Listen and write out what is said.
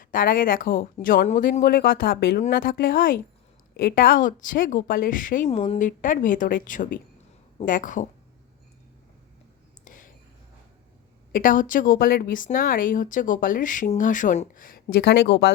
তার আগে দেখো, জন্মদিন বলে কথা, বেলুন না থাকলে হয়? এটা হচ্ছে গোপালের সেই মন্দিরটার ভেতরের ছবি। দেখো, এটা হচ্ছে গোপালের বিছনা আর এই হচ্ছে গোপালের সিংহাসন, যেখানে গোপাল।